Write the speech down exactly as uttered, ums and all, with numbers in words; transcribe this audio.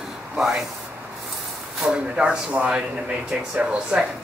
by pulling the dark slide, and it may take several seconds.